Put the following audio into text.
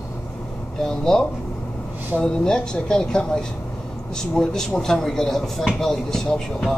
Down low, front of the neck. So I kind of cut my, this is one time where you got to have a fat belly. This helps you a lot.